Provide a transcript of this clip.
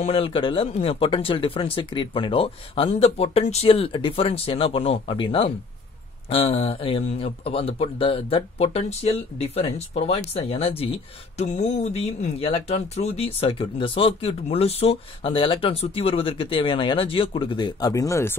Terminal கடையில் potential டிஃபரன்ஸை create பண்ணிடும். அந்த பொட்டன்ஷியல் டிஃபரன்ஸ் என்ன பண்ணும் அப்படின்னா, அந்த that potential difference provides the energy to move the electron through the circuit. இந்த சர்க்கியூட் முழுசும் அந்த எலக்ட்ரான் சுத்தி வருவதற்கு தேவையான எனர்ஜியை கொடுக்குது அப்படின்னு.